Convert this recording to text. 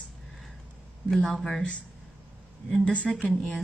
The Lovers. And the second is